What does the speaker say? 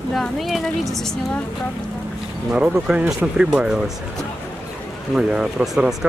Да, но я и на видео засняла, правда так. Народу, конечно, прибавилось. Но я просто рассказываю.